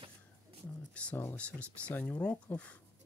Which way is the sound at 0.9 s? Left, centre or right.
Centre.